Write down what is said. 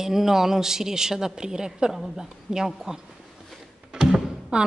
No, non si riesce ad aprire, però vabbè, andiamo qua. Ah.